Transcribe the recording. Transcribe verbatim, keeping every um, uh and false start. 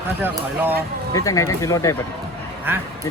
ถ้าเสื้อข่อยรอ เฮ็ดจังไดจังสิลดได้บัด ฮะ